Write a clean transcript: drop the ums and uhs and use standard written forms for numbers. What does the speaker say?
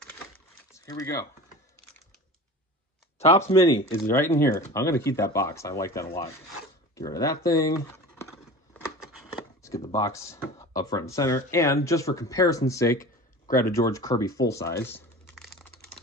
So here we go. Topps Mini is right in here. I'm going to keep that box. I like that a lot. Get rid of that thing. Let's get the box up front and center. And just for comparison's sake, grab a George Kirby full size.